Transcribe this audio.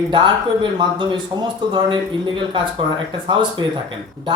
Dark ওয়েবের মাধ্যমে সমস্ত ধরনের ইলিগাল কাজ করার একটা সাহস পেয়ে থাকেন।